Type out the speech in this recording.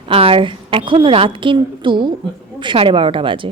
আর এখন রাত কিন্তু 12:30 বাজে।